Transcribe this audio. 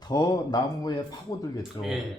더 나무에 파고들겠죠. 예.